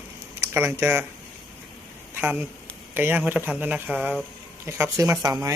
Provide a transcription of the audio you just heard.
กำลังจะ ทานไก่ย่างห้วยทับทันแล้วนะครับนี่ครับ ซื้อมา3 ไม้